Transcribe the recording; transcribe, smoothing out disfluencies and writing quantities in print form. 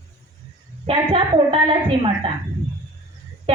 त्याच्या पोटाला चिमटा.